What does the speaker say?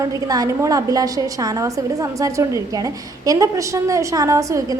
അനുമോൾ, അഭിലാഷ്, ഷാനവാസ് ഇവർ സംസാരിച്ചുകൊണ്ടിരിക്കുകയാണ്. എന്താ പ്രശ്നം എന്ന് ഷാനവാസ് ചോദിക്കുന്നു.